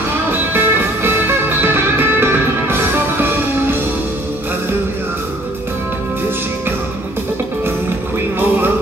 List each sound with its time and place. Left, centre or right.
0.5 s music: right
8.4 s music: right